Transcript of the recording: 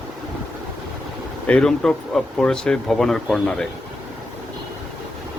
এই রুমটা পড়েছে ভবনের কর্নারে।